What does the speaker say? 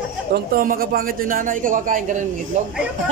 Tuwang-tuwa makapangit yung nanay, ikaw kakain ka rin ng itlog.